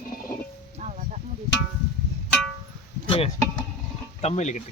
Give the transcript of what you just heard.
அவ்வளோதான், முடியுது. தமிழ் கட்டு.